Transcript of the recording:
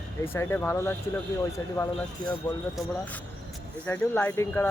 এই সাইডে ভালো লাগছিল কি ওই সাইডে ভালো লাগছিল বলবে তোমরা। এই সাইডেও লাইটিং করা।